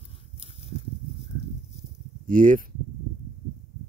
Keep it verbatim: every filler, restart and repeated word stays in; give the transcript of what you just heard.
Yer.